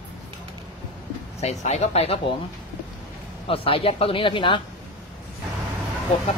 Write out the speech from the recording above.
ใส่สายเข้าไปครับผม เอาสายยัดเข้าตรงนี้นะพี่นะ กดครับ